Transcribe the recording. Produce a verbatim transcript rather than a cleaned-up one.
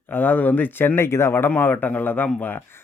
அதாவது வந்து சென்னைக்கு தான், வட மாவட்டங்களில் தான்.